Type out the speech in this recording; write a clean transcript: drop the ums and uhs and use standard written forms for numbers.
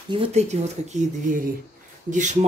И вот эти вот какие двери. Дешманские.